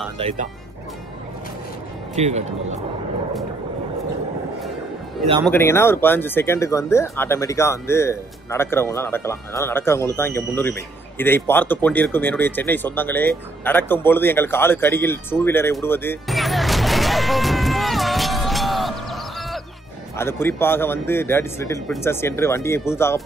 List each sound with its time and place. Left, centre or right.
2.1 s speech: centre
5.4 s speech: centre
13.7 s a sound: centre
20.2 s speech: centre